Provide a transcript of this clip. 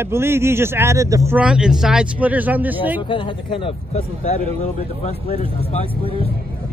I believe you just added the front and side splitters on this thing? So I kind of had to kind of custom fab it a little bit, the front splitters and the side splitters.